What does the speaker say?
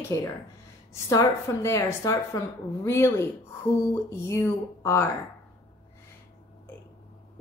Start from there. Start from really who you are.